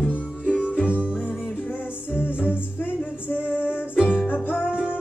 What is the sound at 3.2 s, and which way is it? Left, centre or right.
Female singing, left.